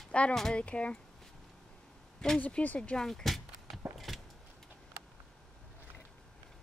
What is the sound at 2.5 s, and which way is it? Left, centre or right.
Speech, centre.